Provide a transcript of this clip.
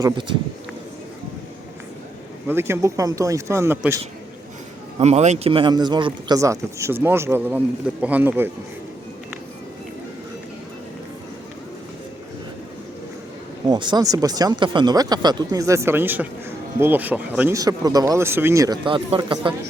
Робити. Великим буквам того ніхто не напише. А маленькими я вам не зможу показати. Що зможу, але вам буде погано видно. О, Сан Себастьян кафе, нове кафе. Тут, мені здається, раніше було що? Раніше продавали сувеніри, та тепер кафе.